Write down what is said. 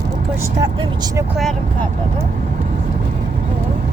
Bu poşet atmayayım, içine koyarım kartları. Bu.